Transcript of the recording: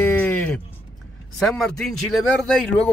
San Martín Chile Verde y luego.